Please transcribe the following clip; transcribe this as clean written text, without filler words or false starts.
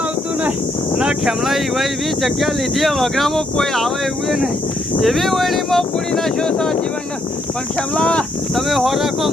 આવતું નહીં. ના ખેમલા, એવી જગ્યા લીધી વગરામાં કોઈ આવે એવું એ નહીં. એવી ઓયડીમાં પૂરી નાખ્યો છે આ જીવનને. પણ ખેમલા, તમે હો રાખો.